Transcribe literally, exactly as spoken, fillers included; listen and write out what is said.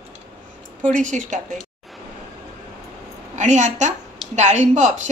थोडीशीच टाकायची. आणि आता डाळिंब ऑप्शन.